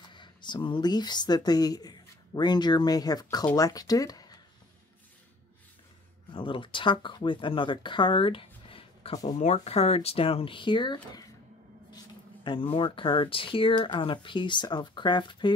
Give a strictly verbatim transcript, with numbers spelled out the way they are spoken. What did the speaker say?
Some leaves that the ranger may have collected. A little tuck with another card. A couple more cards down here. And more cards here on a piece of craft paper.